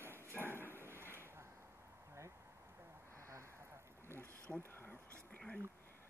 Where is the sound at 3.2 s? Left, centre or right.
Right.